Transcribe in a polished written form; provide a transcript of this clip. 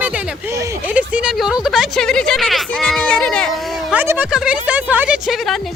Edelim. Elif Sinem yoruldu, ben çevireceğim Elif Sinem'in yerine. Hadi bakalım Elif, sen sadece çevir anneciğim.